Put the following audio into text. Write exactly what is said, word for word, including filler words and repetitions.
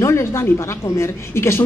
No les da ni para comer y que son